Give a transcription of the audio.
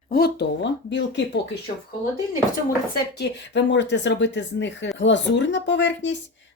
Готово. Білки поки що в холодильник. В цьому рецепті ви можете зробити з них глазур на поверхність.